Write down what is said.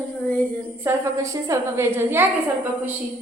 ಸ್ವಲ್ಪ ಖುಷಿ, ಸ್ವಲ್ಪ ಬೇಜಾರು. ಯಾಕೆ ಸ್ವಲ್ಪ ಖುಷಿ?